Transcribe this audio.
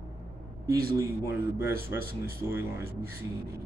Easily one of the best wrestling storylines we've seen in